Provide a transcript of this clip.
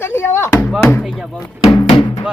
બહુ થઈ ગયા, બહુ થઈ ગયા.